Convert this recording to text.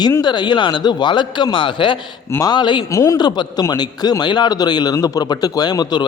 இந்த ரயிலானது வழக்கமாக மாலை 3:10 மணிக்கு மயிலாடுதுறையிலிருந்து புறப்பட்டு கோயம்புத்தூர்.